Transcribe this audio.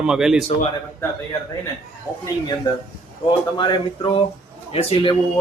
વહેલી સવારે બધા તૈયાર થઈને ઓપનિંગની અંદર. તો તમારે મિત્રો એસી લેવું.